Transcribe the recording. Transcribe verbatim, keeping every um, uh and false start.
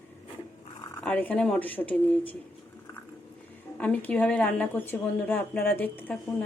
আর এখানে মটরশুঁটি নিয়েছি। আমি কিভাবে রান্না করছি বন্ধুরা, আপনারা দেখতে থাকুন।